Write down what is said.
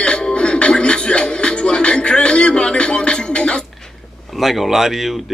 I'm not gonna lie to you.